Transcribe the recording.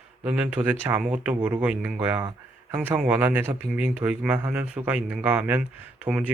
너는 도대체 아무것도 모르고 있는 거야. 항상 원안에서 빙빙 돌기만 하는 수가 있는가 하면 도무지.